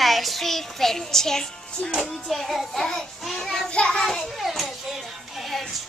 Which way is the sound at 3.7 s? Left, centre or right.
Left.